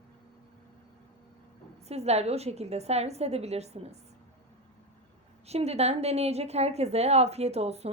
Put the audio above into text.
Sizler de o şekilde servis edebilirsiniz. Şimdiden deneyecek herkese afiyet olsun.